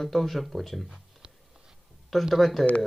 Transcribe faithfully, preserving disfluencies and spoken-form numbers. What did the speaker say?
То вже потім. Тож давайте.